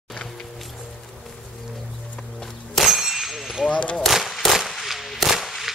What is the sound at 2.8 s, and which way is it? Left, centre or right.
Clang, centre.